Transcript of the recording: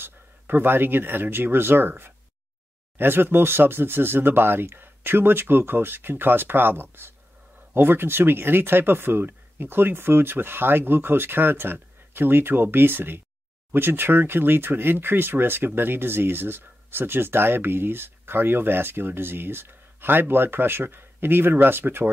providing an energy reserve. As with most substances in the body, too much glucose can cause problems. Overconsuming any type of food, including foods with high glucose content, can lead to obesity, which in turn can lead to an increased risk of many diseases, such as diabetes, cardiovascular disease, high blood pressure, and even respiratory.